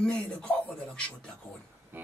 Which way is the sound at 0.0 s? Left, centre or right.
Centre.